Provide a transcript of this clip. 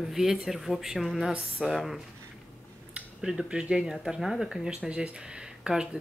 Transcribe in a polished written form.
Ветер, в общем, у нас предупреждение о торнадо. Конечно, здесь каждый